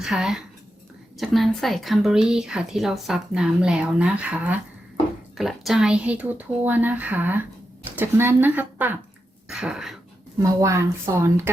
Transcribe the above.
ค่ะ จากนั้นใส่แครนเบอรี่ค่ะที่เราซับน้ำแล้วนะคะ กระจายให้ทั่วๆนะคะ จากนั้นนะคะตัดค่ะ มาวางซ้อนกัน